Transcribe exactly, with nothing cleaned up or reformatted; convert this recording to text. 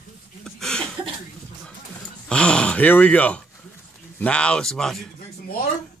Oh, here we go. Now it's about to drink some water.